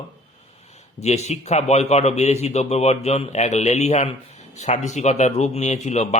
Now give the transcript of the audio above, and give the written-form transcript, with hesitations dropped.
যে শিক্ষা বয়কট ও বিদেশি দ্রব্য বর্জন এক লেলিহান সাহসিকতার রূপ নিয়েছিল।